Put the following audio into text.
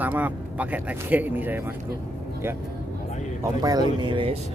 Pertama pakai tege ini saya Mas Bro. Ya. Tompel ini wis.